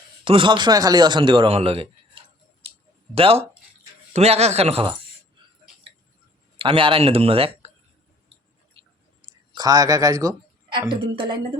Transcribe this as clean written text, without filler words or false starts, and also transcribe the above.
তুমি সবসময় খালি অশান্তি করো আমার লগে। দাও, তুমি একা একা কেন খাবা? আমি আর আইনা দেব না, দেখ খা একা একা গো। একটা দিন তো লাইন।